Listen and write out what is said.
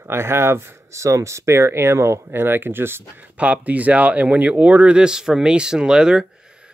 I have some spare ammo and I can just pop these out. And when you order this from Mason Leather,